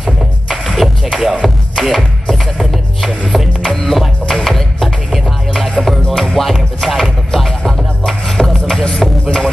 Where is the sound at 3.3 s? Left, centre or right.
Centre.